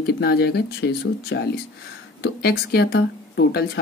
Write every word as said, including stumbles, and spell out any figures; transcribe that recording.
कितना आ जाएगा, छः सौ चालीस। तो x क्या था, टोटल।